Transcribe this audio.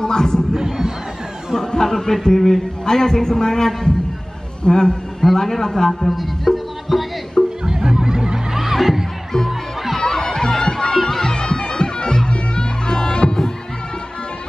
Mas. Kok karepe dhewe. Ayo sing semangat. Nah, hawane rada adem.